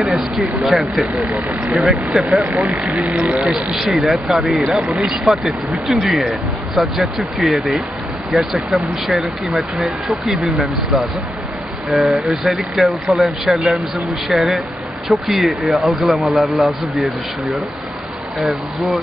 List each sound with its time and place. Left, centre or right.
0.1 s speech: centre
1.3 s speech: right
1.7 s speech: centre
2.7 s speech: right
3.7 s speech: centre
18.4 s speech: centre